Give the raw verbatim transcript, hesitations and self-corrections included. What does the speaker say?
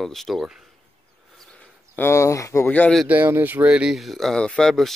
Of the store. Uh, but we got it down, it's ready. Uh, the fabric.